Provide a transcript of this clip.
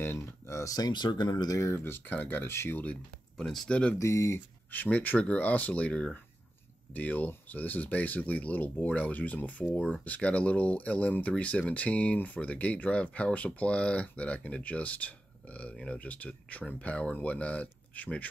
And same circuit under there, just kind of got it shielded. But instead of the Schmitt trigger oscillator deal, so this is basically the little board I was using before. It's got a little LM317 for the gate drive power supply that I can adjust, you know, just to trim power and whatnot. Schmitt